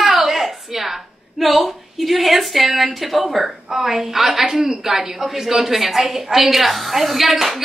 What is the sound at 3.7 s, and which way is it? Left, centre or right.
A woman's voice, centre.